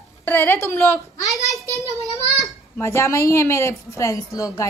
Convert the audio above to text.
रह रहे तुम लोग? Hi guys, કેમ છો? મજામાં? मजा में ही है मेरे फ्रेंड्स लोग।